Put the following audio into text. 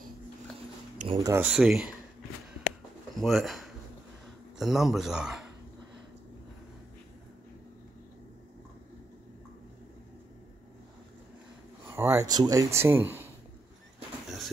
And we're going to see what the numbers are. All right, 218. That's